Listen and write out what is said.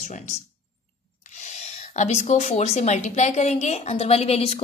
Students. अब इसको 4 से मल्टीप्लाई करेंगे अंदर वाली वैल्यूज को।